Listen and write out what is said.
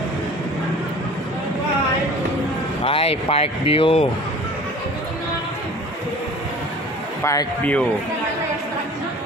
Ay, Park View. Park View.